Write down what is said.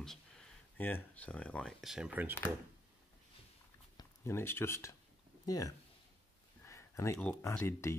Yeah, so like same principle. And it's just, yeah. And little added